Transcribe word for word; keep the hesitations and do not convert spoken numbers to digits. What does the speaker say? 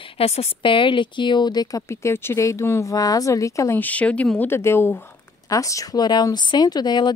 Essas perlas aqui eu decapitei, eu tirei de um vaso ali que ela encheu de muda, deu haste floral no centro, daí ela